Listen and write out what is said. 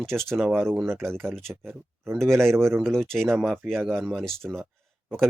చేస్తున్న వారు ఉన్నట్లు అధికారులు చెప్పారు. 2022లో చైనా మాఫియాగా అనుమానిస్తున్న ఒక